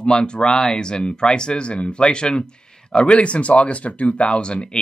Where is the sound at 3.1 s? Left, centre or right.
Left.